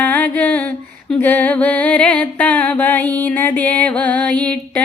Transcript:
ग गवरता बाईन देव.